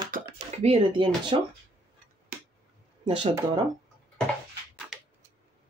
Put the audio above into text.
كبيرة ديال النشا، نشا الذرة.